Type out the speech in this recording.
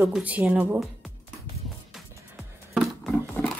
গুছিয়ে নেব।